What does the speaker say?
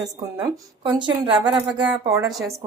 చేసుకుందాం. కొంచెం రవ్వ రవ్వగా పౌడర్ చేసుకుందాం.